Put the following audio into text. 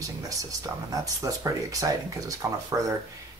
Using this system, and that's pretty exciting because it's going to further